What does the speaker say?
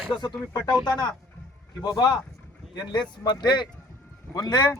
जसं तुम्ही पटवता ना की बाबा एनलेस मध्ये बोलले.